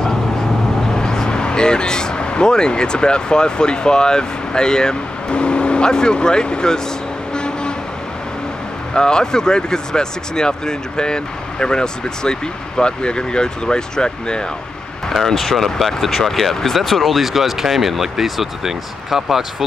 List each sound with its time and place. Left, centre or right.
0.9 s speech: centre
7.3 s vehicle: left
8.9 s speech: centre
15.0 s speech: centre